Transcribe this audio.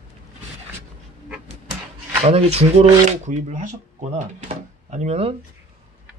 만약에 중고로 구입을 하셨거나 아니면은